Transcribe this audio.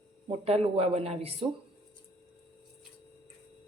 મોટા લુવા બનાવીશું.